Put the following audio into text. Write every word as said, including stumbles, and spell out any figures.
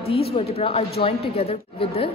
These vertebra are joined together with the